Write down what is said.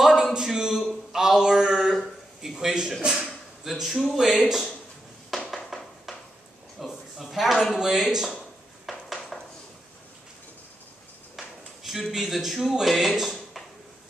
According to our equation, the true wage, apparent wage, should be the true wage.